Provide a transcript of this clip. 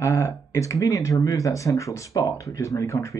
It's convenient to remove that central spot, which isn't really contributing.